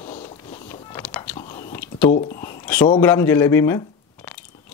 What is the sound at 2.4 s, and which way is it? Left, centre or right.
Speech, centre.